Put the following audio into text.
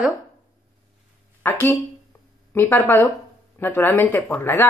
Aquí, mi párpado, naturalmente por la edad.